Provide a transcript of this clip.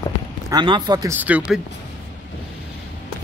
I'm not fucking stupid.